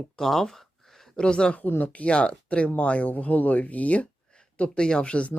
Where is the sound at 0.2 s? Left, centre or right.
Centre.